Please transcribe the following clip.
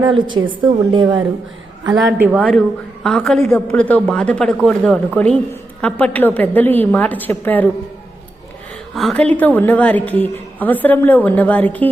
చేస్తూ ఉండేవారు. అలాంటి వారు ఆకలి దప్పులతో బాధపడకూడదు అనుకొని అప్పట్లో పెద్దలు ఈ మాట చెప్పారు. ఆకలితో ఉన్నవారికి, అవసరంలో ఉన్నవారికి.